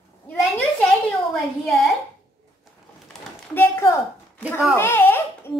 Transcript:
When you said over here, देखो, दिखाओ। हमने।